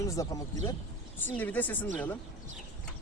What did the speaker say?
Da pamuk gibi. Şimdi bir de sesini duyalım.